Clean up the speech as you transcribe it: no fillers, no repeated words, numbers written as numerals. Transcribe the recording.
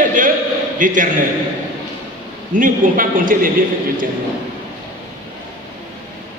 De l'Éternel. Nous ne pouvons pas compter les bienfaits de l'Éternel.